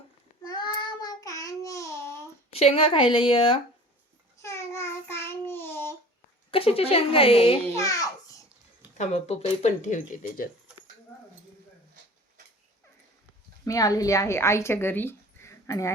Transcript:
शेंगा खायला ये. कशाच्या शेंगा आहे? थांबा, पपई पण ठेवते त्याच्यात. मी आलेली आहे आईच्या घरी आणि.